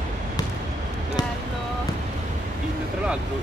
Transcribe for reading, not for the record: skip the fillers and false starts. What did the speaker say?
Bello. Tra l'altro.